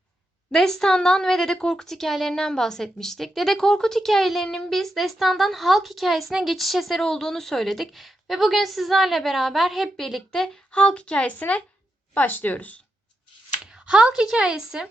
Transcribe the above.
Destandan ve Dede Korkut hikayelerinden bahsetmiştik. Dede Korkut hikayelerinin biz destandan halk hikayesine geçiş eseri olduğunu söyledik. Ve bugün sizlerle beraber hep birlikte halk hikayesine başlıyoruz. Halk hikayesi.